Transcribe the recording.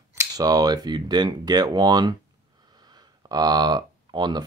So if you didn't get one on the